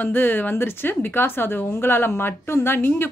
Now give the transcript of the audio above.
வந்துருச்சு. Because அது உங்களால் மட்டும்தான். நீங்கள்.